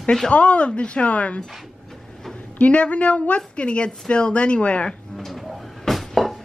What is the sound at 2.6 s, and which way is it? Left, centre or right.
A woman's voice, left.